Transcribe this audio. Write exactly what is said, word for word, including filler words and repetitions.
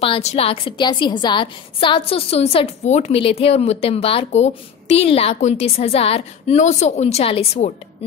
पांच लाख सत्तासी हजार सात सौ उनसठ वोट मिले थे और मुत्तेमवार को तीन लाख उनतीस हजार नौ सौ उनचालीस वोट।